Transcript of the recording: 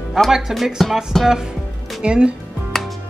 I like to mix my stuff in.